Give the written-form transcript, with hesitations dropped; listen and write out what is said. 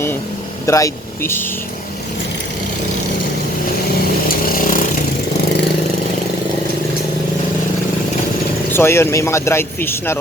Dried fish. So ayun, may mga dried fish na.